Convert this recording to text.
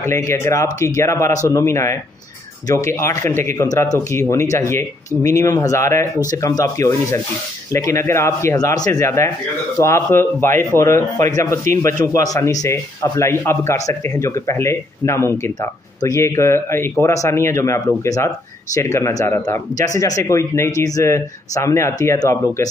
लें कि अगर आपकी 1100-1200 नोमिना है, जो कि 8 घंटे के contratto की होनी चाहिए, मिनिमम 1000 है, उससे कम तो आपकी हो ही नहीं सकती। लेकिन अगर आपकी 1000 से ज़्यादा है तो आप वाइफ और फॉर एग्जांपल 3 बच्चों को आसानी से अप्लाई अब कर सकते हैं, जो कि पहले नामुमकिन था। तो ये एक और आसानी है जो मैं आप लोगों के साथ शेयर करना चाह रहा था। जैसे जैसे कोई नई चीज़ सामने आती है तो आप लोगों के।